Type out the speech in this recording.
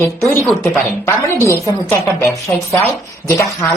তৈরি করতে পারেন। পার্মানেন্ট ডিএক্সএন হচ্ছে একটা ব্যবসায়িক সাইট যেটা।